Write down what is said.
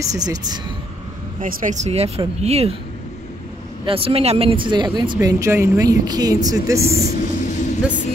This is it. I expect to hear from you. There are so many amenities that you are going to be enjoying when you key into this.